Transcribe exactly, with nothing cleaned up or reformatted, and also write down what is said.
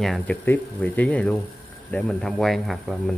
Nhà trực tiếp vị trí này luôn để mình tham quan hoặc là mình.